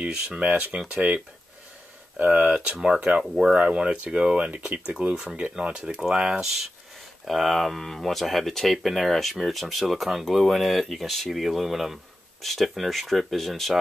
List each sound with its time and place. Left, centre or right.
0.0 s speech: centre
0.5 s speech: right
0.7 s speech: centre